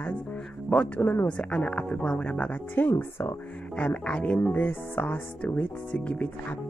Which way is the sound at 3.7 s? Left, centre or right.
Centre.